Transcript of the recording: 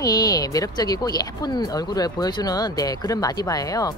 매력적이고 예쁜 얼굴을 보여주는 네, 그런 마디바예요.